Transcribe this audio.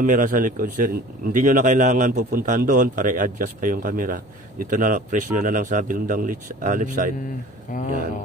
Camera sa likod, sir. Hindi nyo na kailangan pupuntahan doon para i-adjust pa yung camera. Dito na, press nyo na lang sa bandang left side. Yan.